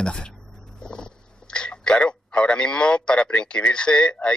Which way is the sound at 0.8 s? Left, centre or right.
Left.